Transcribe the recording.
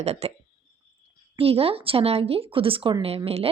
ಆಗುತ್ತೆ. ಈಗ ಚೆನ್ನಾಗಿ ಕುದಿಸ್ಕೊಂಡ ಮೇಲೆ.